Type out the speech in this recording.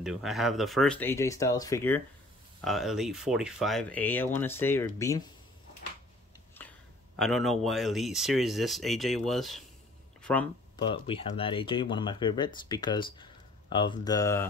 I have the first AJ Styles figure, Elite 45A, I want to say, or B. I don't know what Elite series this AJ was from, but we have that AJ, one of my favorites, because of the